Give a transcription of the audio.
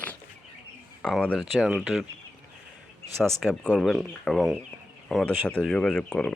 আমাদের চ্যানেলটি সাবস্ক্রাইব করবেন এবং আমাদের সাথে যোগাযোগ করবেন।